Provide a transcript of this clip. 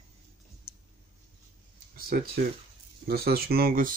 Кстати, достаточно много.